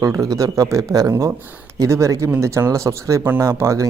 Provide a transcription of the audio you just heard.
இருக்குது, ஒருக்கா போய் பாருங்க. இது வரைக்கும் இந்த சேனலை சப்ஸ்கிரைப் பண்ண பார்க்குறீங்க.